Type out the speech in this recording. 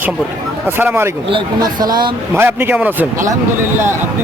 সম্পর্কে। আসসালামু আলাইকুম। ওয়ালাইকুম আসসালাম। ভাই, আপনি কেমন আছেন? আলহামদুলিল্লাহ, আপনি?